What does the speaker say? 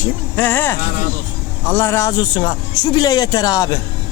He he. Allah razı olsun ha. Şu bile yeter abi.